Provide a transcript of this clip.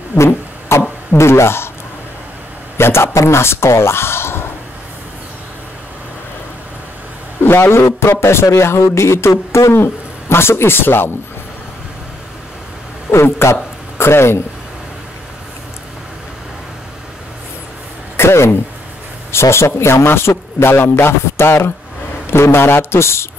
Bin Abdullah yang tak pernah sekolah. Lalu Profesor Yahudi itu pun masuk Islam, ungkap Crane. Crane, sosok yang masuk dalam daftar 500.